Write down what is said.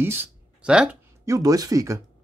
certo? E o 2 fica.